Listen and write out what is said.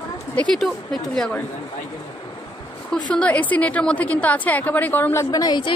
দেখি একটু একটু ক্লিয়ার করেন। খুব সুন্দর এসি নেটের মধ্যে কিন্তু আছে, একেবারে গরম লাগবে না। এই যে।